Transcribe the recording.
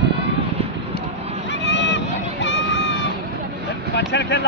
पाछे खेल।